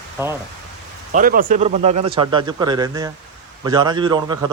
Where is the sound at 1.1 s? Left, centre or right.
Right.